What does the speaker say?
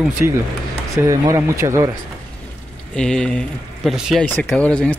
Un siglo, se demora muchas horas. Pero sí hay secadores en